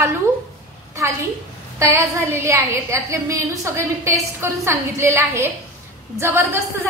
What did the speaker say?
आलू थाली तयार झालेली आहे. त्यातले मेनू सगळे मी टेस्ट करून सांगितलेले आहे. जबरदस्त.